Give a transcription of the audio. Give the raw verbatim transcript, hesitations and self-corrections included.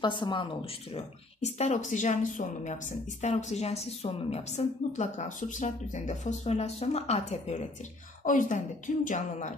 Basamağını oluşturuyor. İster oksijenli solunum yapsın, ister oksijensiz solunum yapsın, mutlaka substrat üzerinde fosforilasyonla A T P üretir. O yüzden de tüm canlılar